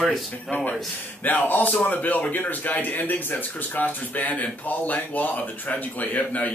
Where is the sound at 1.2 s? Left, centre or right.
Left.